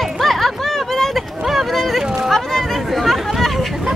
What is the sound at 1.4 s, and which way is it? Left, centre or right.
Speech, centre.